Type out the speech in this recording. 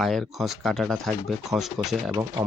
পায়ের খস কাটাটা থাকবে খসখসে এবং।